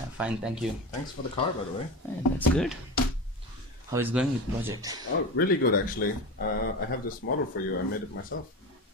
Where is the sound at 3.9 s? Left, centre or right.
Centre.